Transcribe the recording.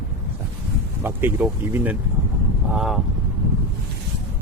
자, 막대기로 입 있는.